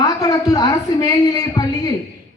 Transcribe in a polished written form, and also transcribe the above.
கொளத்தூர் அரசு மேல்நிலைப் பள்ளியில்.